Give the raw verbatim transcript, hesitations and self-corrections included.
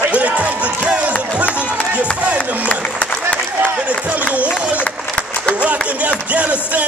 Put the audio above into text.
When it comes to jails and prisons, you find the money. When it comes to wars, Iraq and Afghanistan,